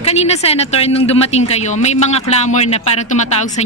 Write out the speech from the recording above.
Kanina, Senator, nung dumating kayo, may mga clamor na parang tumatawag sa